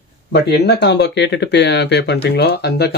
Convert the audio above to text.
But என்ன combo கேட்டுட்டு பே பண்ணுறீங்களோ அந்த.